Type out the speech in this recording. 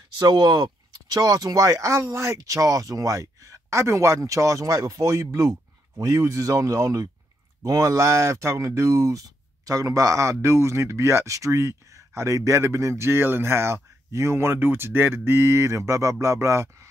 So, Charleston White, I like Charleston White. I've been watching Charleston White before he blew. When he was just on the going live, talking to dudes, talking about how dudes need to be out the street, how they daddy been in jail, and how you don't want to do what your daddy did, and blah, blah, blah, blah.